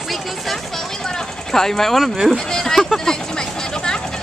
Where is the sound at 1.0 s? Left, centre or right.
Centre.